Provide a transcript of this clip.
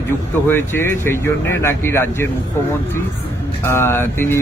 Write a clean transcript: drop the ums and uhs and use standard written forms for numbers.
যুক্ত হয়েছে, সেই জন্যে নাকি রাজ্যের মুখ্যমন্ত্রী তিনি।